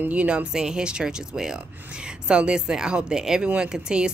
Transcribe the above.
You know what I'm saying, his church as well. So listen, I hope that everyone continues.